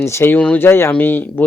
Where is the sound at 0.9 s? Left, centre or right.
Left.